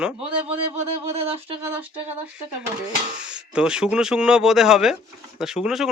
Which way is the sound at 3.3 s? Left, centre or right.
Centre.